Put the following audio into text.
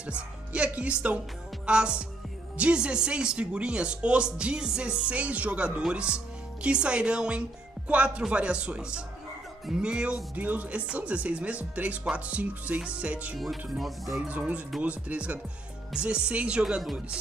E aqui estão as 16 figurinhas, os 16 jogadores que sairão em 4 variações. Meu Deus, esses são 16 mesmo? 3, 4, 5, 6, 7, 8, 9, 10, 11, 12, 13, 14, 16 jogadores.